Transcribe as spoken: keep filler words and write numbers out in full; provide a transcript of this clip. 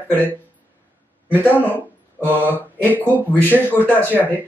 कडे. मित्रांनो, एक खूप विशेष गोष्ट अशी आहे.